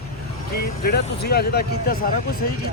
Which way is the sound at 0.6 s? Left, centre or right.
Left.